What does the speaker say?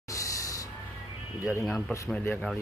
Jaringan First Media kali.